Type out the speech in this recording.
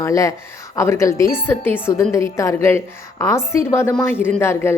அவர்கள் தேசத்தை சுதந்தரித்தார்கள், ஆசீர்வாதமாய் இருந்தார்கள்.